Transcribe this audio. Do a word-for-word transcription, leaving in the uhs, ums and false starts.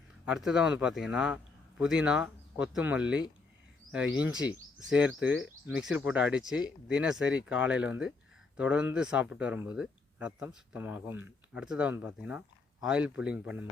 அடுத்ததாக வந்து பார்த்திங்கன்னா புதினா, கொத்தமல்லி, இஞ்சி சேர்த்து மிக்சியில் போட்டு அடித்து தினசரி காலையில் வந்து தொடர்ந்து சாப்பிட்டு வரும்போது ரத்தம் சுத்தமாகும். அடுத்ததாக வந்து பார்த்திங்கன்னா ஆயில் புல்லிங் பண்ணும்.